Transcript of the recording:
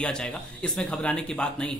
जाएगा, इसमें घबराने की बात नहीं है।